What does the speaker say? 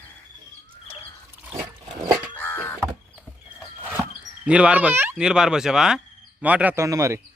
నీళ్ళు పారబోసావా? మోటార్ వేస్తా ఉండు మరి.